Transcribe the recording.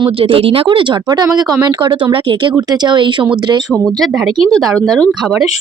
দেরি না করে ঝটপট আমাকে কমেন্ট করো তোমরা কে কে ঘুরতে চাও এই সমুদ্রে। সমুদ্রের ধারে কিন্তু দারুণ দারুণ খাবারের।